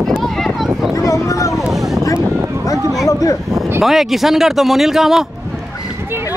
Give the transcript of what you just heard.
Bang e, Kishangarh toh Munirka maw?